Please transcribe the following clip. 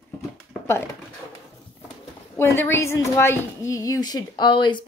But one of the reasons why you should always